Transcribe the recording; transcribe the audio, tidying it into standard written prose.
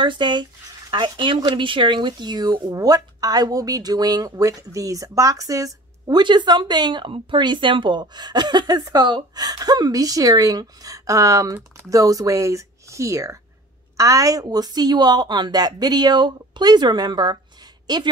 Thursday, I am going to be sharing with you what I will be doing with these boxes, which is something pretty simple. So I'm going to be sharing those ways here. I will see you all on that video. Please remember, if you're